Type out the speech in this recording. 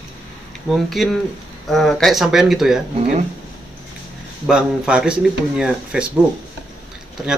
Mungkin kayak sampean gitu ya, mungkin Bang Faris ini punya Facebook.